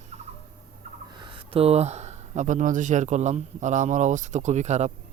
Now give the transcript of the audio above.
তো আপনাদের মাঝে শেয়ার করলাম। আর আমার অবস্থা তো খুবই খারাপ।